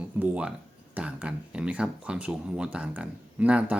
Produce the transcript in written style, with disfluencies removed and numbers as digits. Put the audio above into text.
บัวต่างกันเห็นไหมครับ ความสูงของบัวต่างกัน หน้าตา